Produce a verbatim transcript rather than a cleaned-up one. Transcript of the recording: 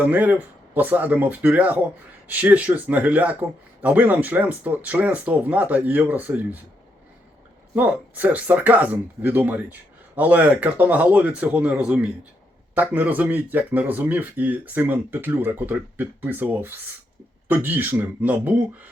Посадимо в тюрягу, ще щось на гиляку, а ви нам членство, членство в НАТО і Євросоюзі. Ну, це ж сарказм, відома річ. Але картоноголові цього не розуміють. Так не розуміють, як не розумів і Симон Петлюра, котрий підписував з тодішнім НАБУ.